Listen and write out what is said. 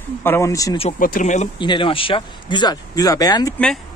Arabanın içini çok batırmayalım. İnelim aşağı. Güzel, güzel. Beğendik mi?